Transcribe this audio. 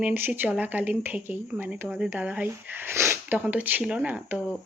Pregnancy চলাকালীন থেকেই, মানে তোমাদের দাদাভাই তখন তো ছিল না, তো।